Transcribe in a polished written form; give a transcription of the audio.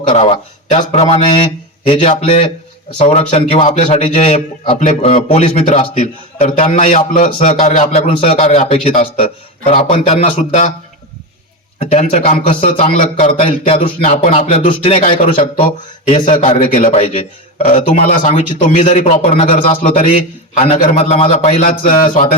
करावा. त्याचप्रमाणे हे जे आपले संरक्षण किंवा आपल्यासाठी जे आपले पोलीस मित्र असतील, तर त्यांनाही आपलं सहकार्य, आपल्याकडून सहकार्य अपेक्षित असतं. तर आपण त्यांना सुद्धा त्यांचं काम कसं चांगलं करता येईल त्या दृष्टीने आपण आपल्या दृष्टीने काय करू शकतो हे सहकार्य केलं पाहिजे. तुम्हाला सांगू इच्छितो, मी जरी प्रॉपर नगरचा असलो तरी हा नगरमधला माझा पहिलाच स्वातंत्र्य.